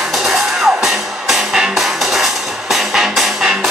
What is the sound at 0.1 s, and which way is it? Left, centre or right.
Music, centre.